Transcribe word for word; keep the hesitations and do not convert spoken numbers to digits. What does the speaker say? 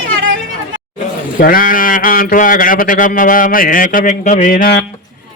గణానాం త్వా గణపతిగం హవామహే కవిం కవీనా.